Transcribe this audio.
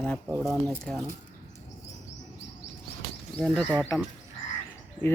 ഞാനിപ്പോൾ ഇവിടെ വന്ന് നിൽക്കുകയാണ്. ഇതെന്റെ തോട്ടം. ഇത്.